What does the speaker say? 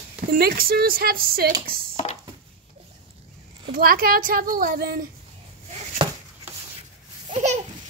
The Mixers have 6. The Blackouts have 11.